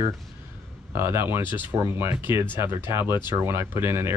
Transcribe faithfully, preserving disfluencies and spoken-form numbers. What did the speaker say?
Uh, that one is just for my kids have their tablets or when I put in an